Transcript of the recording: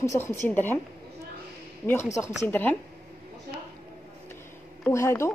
55 درهم، 155 درهم. وهادو.